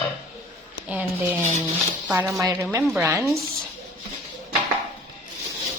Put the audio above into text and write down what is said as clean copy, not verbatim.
And then, para may remembrance,